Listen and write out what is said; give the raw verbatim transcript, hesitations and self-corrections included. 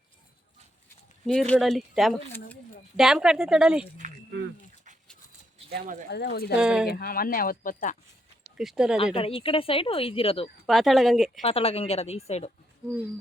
ನೀರು ನೋಡಲ್ಲಿ, dam dam ಕಾಣ್ತೈತೆ ನೋಡಲ್ಲಿ. ಅದೇ ಹೋಗಿದ್ದೆ ಬೆಳಿಗ್ಗೆ. ಹಾ, ಮೊನ್ನೆ ಅವತ್ತು ಬತ್ತಾ. ಕೃಷ್ಣರಾಜ. ಆ ಕಡೆ ಈ ಕಡೆ ಸೈಡು ಇದಿರೋದು. ಪಾತಾಳ ಗಂಗೆ. ಪಾತಾಳ ಗಂಗೆ ಇರೋದು ಈ ಸೈಡು. ಹ್ಮ್.